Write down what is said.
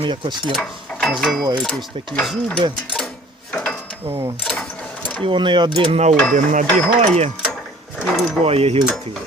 Якось я називають ось такі зуби. О. І вони один на один набігає і рубає гілки.